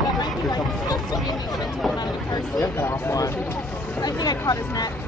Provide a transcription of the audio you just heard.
I think I caught his neck.